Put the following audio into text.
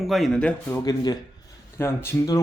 공간이 있는데요. 여기는 이제 그냥 짐 두는.